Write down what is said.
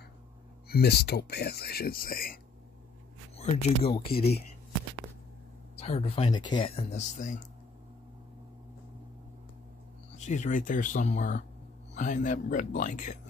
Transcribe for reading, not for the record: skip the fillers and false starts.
Miss Topaz, I should say. Where'd you go, kitty? It's hard to find a cat in this thing. She's right there somewhere behind that red blanket.